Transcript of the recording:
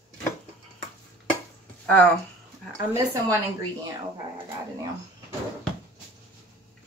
Oh, I'm missing one ingredient. Okay, I got it now.